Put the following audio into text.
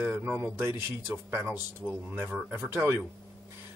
Normal data sheets of panels will never ever tell you.